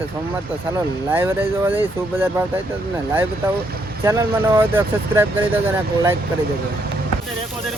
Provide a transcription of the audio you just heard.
સોમવાર. તો ચાલો લાઈવ રહી જોવા જઈએ, શું બજાર ભાવ થાય તો તમને લાઈવ બતાવો. ચેનલમાં ન હોય તો સબસ્ક્રાઈબ કરી દેજો અને લાઈક કરી દેજો.